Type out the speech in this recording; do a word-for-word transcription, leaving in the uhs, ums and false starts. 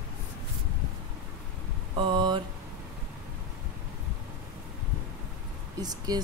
और इसके।